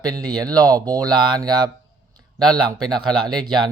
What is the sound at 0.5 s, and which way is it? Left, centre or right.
Speech, centre.